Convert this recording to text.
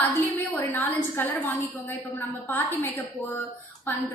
அதுலயுமே ஒரு 4-5 கலர் வாங்கிக்கோங்க. இப்போ நம்ம பார்ட்டி மேக்கப் பண்றோம்.